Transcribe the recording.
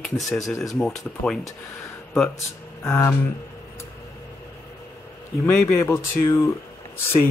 Weaknesses is more to the point, but you may be able to see.